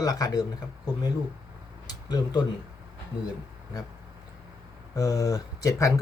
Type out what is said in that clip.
ราคาเดิมนะครับโคมแม่ลูก เริ่มต้นหมื่นนะครับ7,000